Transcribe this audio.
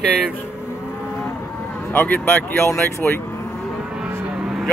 Calves. I'll get back to y'all next week.